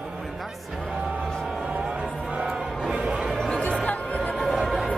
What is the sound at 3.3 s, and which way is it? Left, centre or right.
Music, centre.